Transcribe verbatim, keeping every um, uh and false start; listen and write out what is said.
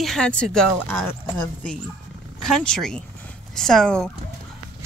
Had to go out of the country. So.